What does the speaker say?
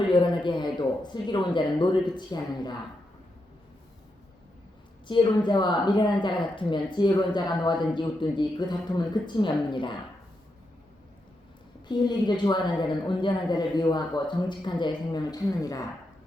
요란하게 하여도 슬기로운 자는 노를 그치게 하느니라. 지혜로운 자와 미련한 자가 다투면 지혜로운 자가 노하든지 웃든지 그 다툼은 그침이 없느니라. 피 흘리기를 좋아하는 자는 온전한 자를 미워하고 정직한 자의 생명을 찾느니라.